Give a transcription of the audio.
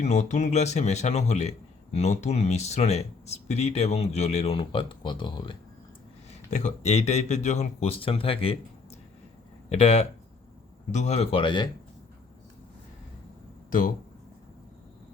নতুন গ্লাসে মেশানো হলে নতুন মিশ্রণে স্পিরিট এবং জলের অনুপাত কত হবে? দেখো, এই টাইপের যখন কোশ্চেন থাকে, এটা দুভাবে করা যায়। তো।